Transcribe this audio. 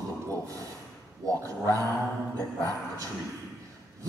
The wolf walked round and round the tree.